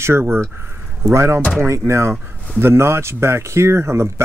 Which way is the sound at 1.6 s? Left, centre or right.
Right.